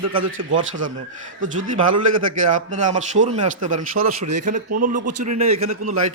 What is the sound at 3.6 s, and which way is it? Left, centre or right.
Speech, right.